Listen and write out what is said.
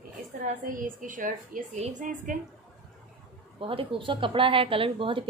इस तरह से ये इसकी शर्ट, ये स्लीव्स हैं इसके। बहुत ही खूबसूरत कपड़ा है, कलर भी बहुत ही।